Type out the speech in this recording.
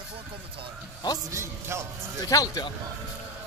Jag får en kommentar. Ja. Svinkallt. Det är kallt, ja.